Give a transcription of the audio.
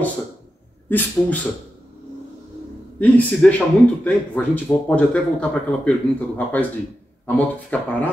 Expulsa. E se deixa muito tempo, a gente pode até voltar para aquela pergunta do rapaz de a moto que fica parada.